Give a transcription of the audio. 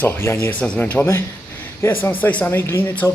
Co, ja nie jestem zmęczony? Jestem z tej samej gliny co.